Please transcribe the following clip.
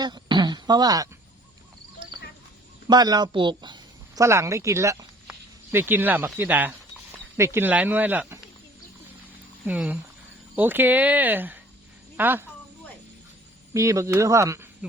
เพราะว่า บ้านเราปลูกฝรั่งได้กินแล้ว ได้กินละบักซีดา ได้กินหลายหน่วยแล้ว โอเค อ่ะ มีบักอือพร้อม